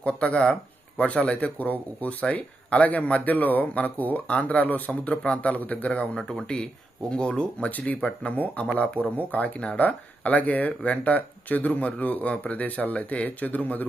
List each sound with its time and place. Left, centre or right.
0.0 s speech: left
7.1 s speech: centre
7.7 s speech: left